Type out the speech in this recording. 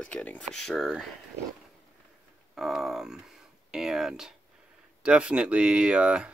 Getting for sure. And definitely